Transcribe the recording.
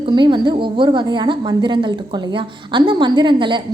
வந்து ஒவ்வொரு வகையான மந்திரங்கள் இருக்கும் இல்லையா? அந்த மந்திரங்களை